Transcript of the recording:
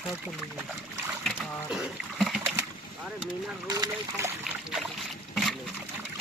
সব চলে গেছে। আর আরে মিনার রোল।